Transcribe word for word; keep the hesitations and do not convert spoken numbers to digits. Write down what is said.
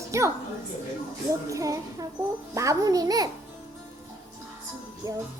이렇게 하고 마무리는 여기.